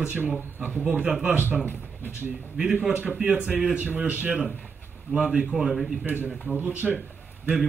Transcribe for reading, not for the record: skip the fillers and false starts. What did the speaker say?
Ćemo, ako Bog da, dva štanda. Znači, Vidikovačka pijaca i vidjet ćemo još jedan. Vlada i Kole i Peđa neka odluče, gde bi